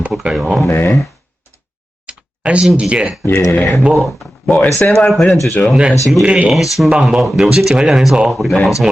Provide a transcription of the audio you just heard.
볼까요? 네. 한신기계. 예. 뭐 SMR 관련주죠. 네, 한신기계도. UAE 순방, 뭐 네오시티 관련해서 우리가 네. 방송을